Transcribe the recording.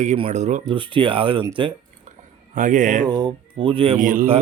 ಮಾಡಿದ್ರು, ದೃಷ್ಟಿ ಆಗದಂತೆ. ಹಾಗೆ ಪೂಜೆಯ ಮೂಲಕ.